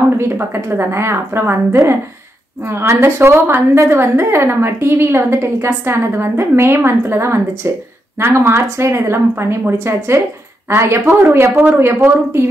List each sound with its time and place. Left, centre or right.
0.2 s a woman's voice: right
11.5 s speech: right
11.8 s a woman's voice: right